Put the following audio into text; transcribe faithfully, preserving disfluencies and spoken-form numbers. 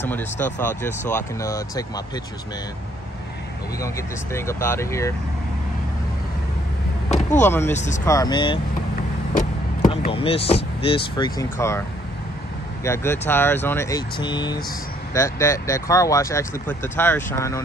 Some of this stuff out just so I can uh, take my pictures, man. But we gonna get this thing up out of here. Ooh, I'm gonna miss this car, man. I'm gonna miss this freaking car. Got good tires on it, eighteens. That that that car wash actually put the tire shine on.